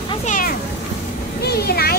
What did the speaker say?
阿贤，你一来。